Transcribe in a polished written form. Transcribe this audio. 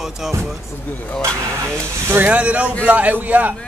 What's good? All right, 300 on block, and we out.